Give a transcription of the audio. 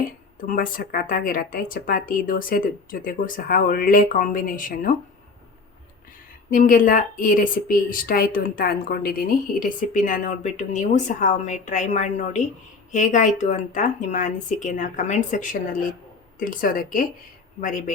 ತುಂಬ ಸಖತ್ತಾಗಿರತ್ತೆ. ಚಪಾತಿ, ದೋಸೆ ಜೊತೆಗೂ ಸಹ ಒಳ್ಳೆ ಕಾಂಬಿನೇಷನ್ನು. ನಿಮಗೆಲ್ಲ ಈ ರೆಸಿಪಿ ಇಷ್ಟ ಆಯಿತು ಅಂತ ಅಂದ್ಕೊಂಡಿದ್ದೀನಿ. ಈ ರೆಸಿಪಿನ ನೋಡಿಬಿಟ್ಟು ನೀವು ಸಹ ಒಮ್ಮೆ ಟ್ರೈ ಮಾಡಿ ನೋಡಿ, ಹೇಗಾಯಿತು ಅಂತ ನಿಮ್ಮ ಅನಿಸಿಕೆನ ಕಮೆಂಟ್ ಸೆಕ್ಷನ್ನಲ್ಲಿ ತಿಳಿಸೋದಕ್ಕೆ ಮರಿಬೇಡಿ.